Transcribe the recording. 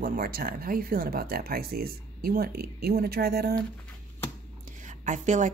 One more time. How you feeling about that, Pisces? You want to try that on? I feel like